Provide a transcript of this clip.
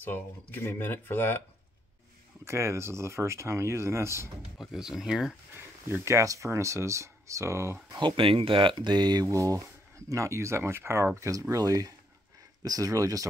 So give me a minute for that. Okay, this is the first time I'm using this. Plug this in here. Your gas furnaces. So hoping that they will not use that much power, because really, this is really just a